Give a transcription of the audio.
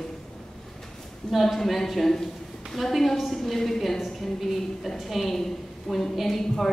Not to mention, nothing of significance can be attained when any part